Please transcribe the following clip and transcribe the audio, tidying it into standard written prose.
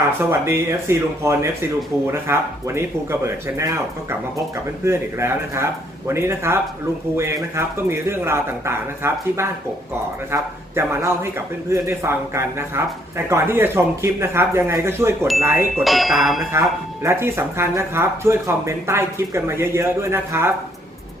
สวัสดี FC ลุงพล FC ลุงภูนะครับ วันนี้ภูกระเบิด Channel ก็กลับมาพบกับเพื่อนๆอีกแล้วนะครับ วันนี้นะครับลุงภูเองนะครับก็มีเรื่องราวต่างๆนะครับ ที่บ้านกกอกนะครับ จะมาเล่าให้กับเพื่อนๆได้ฟังกันนะครับ แต่ก่อนที่จะชมคลิปนะครับ ยังไงก็ช่วยกดไลค์กดติดตามนะครับ และที่สำคัญนะครับช่วยคอมเมนต์ใต้คลิปกันมาเยอะๆด้วยนะครับ